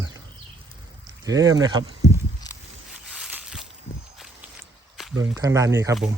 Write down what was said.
เต็มเลยครับ เบิ่งทางด้านนี้ครับผม